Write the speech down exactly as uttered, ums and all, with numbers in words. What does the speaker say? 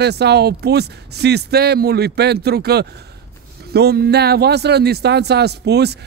S-a opus sistemului, pentru că dumneavoastră în instanță a spus.